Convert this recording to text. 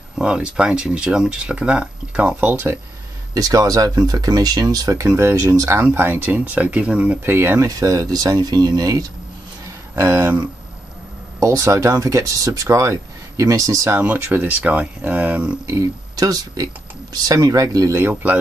Well, his painting is just, I mean, just look at that. You can't fault it. This guy's open for commissions, for conversions and painting, so give him a PM if there's anything you need. Also, don't forget to subscribe. You're missing so much with this guy. He does semi-regularly upload.